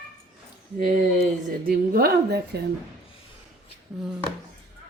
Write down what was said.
এই যে ডিম গো দেখেন।